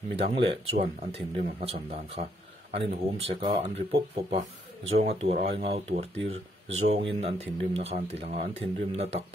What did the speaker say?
Midang leh chuan an thinrim a hmachhawn dan kha an inhum sek a, an ri pawp pawp a, zawnga tuar ai ngau tuar tir zawngin an thinrimna kha an ti lang a, an thinrimna tak.